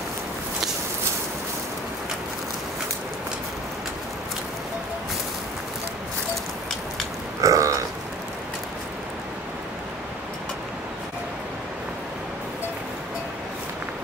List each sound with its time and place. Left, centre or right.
7.4 s burping: right